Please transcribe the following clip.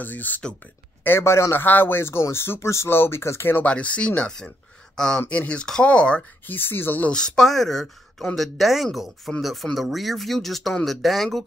He's stupid. Everybody on the highway is going super slow because can't nobody see nothing. In his car, he sees a little spider on the dangle from the rear view, just on the dangle.